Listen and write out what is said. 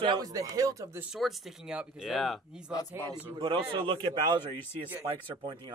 That was the hilt of the sword sticking out because then he's left-handed. But also look at Bowser. You see his spikes are pointing